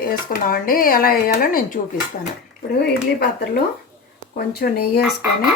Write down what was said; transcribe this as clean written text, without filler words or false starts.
వేసుకుందామండి. ఎలా వేయాలో నేను చూపిస్తాను. ఇప్పుడు ఇడ్లీ పాత్రలో కొంచెం నెయ్యి వేసుకొని.